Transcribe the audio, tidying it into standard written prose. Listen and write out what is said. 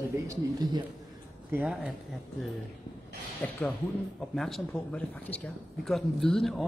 Det væsentlige i det her, det er at gøre hunden opmærksom på, hvad det faktisk er. Vi gør den vidende om,